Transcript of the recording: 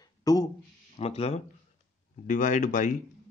2 मतलब divide by.